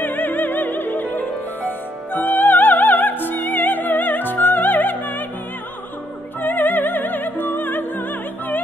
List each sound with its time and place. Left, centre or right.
0.0 s music: left
6.4 s music: left